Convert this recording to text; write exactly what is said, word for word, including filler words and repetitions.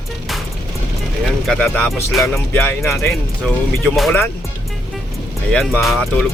Ayan, katatapos lang ng biyahe natin. So medyo maulan. Ayan, makakatulog.